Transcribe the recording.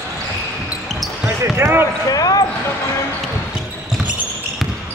Nice hit, down, down.